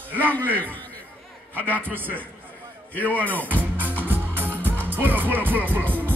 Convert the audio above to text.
Long live. And that we say. Here we know. Pull up, pull up, pull up, pull up.